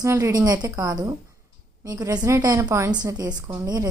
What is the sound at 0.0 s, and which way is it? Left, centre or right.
A woman's voice, centre.